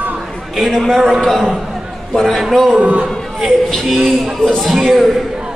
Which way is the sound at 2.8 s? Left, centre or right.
Right.